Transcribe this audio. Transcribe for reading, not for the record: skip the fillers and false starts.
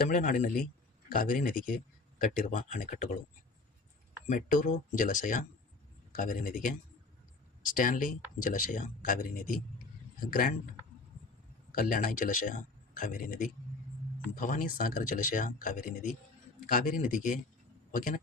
ತಮಿಳುನಾಡಿನಲ್ಲಿ ಕಾವೇರಿ ನದಿಗೆ ಕಟ್ಟಿರುವ ಅಣೆಕಟ್ಟುಗಳು: ಮೆಟ್ಟೂರು ಜಲಾಶಯ ಕಾವೇರಿ ನದಿಗೆ, ಸ್ಟ್ಯಾನ್ಲಿ ಜಲಾಶಯ ಕಾವೇರಿ ನದಿ, ಗ್ರ್ಯಾಂಡ್ ಕಲ್ಯಾಣ ಜಲಾಶಯ ಕಾವೇರಿ ನದಿ, ಭವಾನಿ ಸಾಗರ ಜಲಾಶಯ ಕಾವೇರಿ ನದಿ. ಕಾವೇರಿ ನದಿಗೆ. ಹೊಗೆನಕಲ್.